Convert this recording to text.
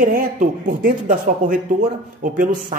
Direto por dentro da sua corretora ou pelo site.